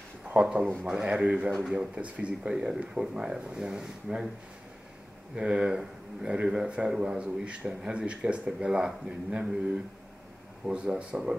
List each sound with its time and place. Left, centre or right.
0.4 s a man's voice: centre
5.3 s a man's voice: centre
10.6 s a man's voice: centre